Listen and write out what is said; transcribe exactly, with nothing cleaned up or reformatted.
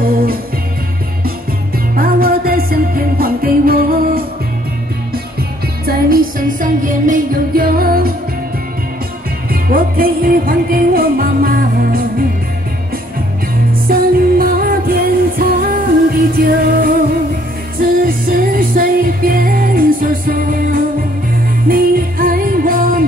把我的相片还给我，在你身上也没有用，我可以还给我妈妈。什么天长地久，只是随便说说。你爱我。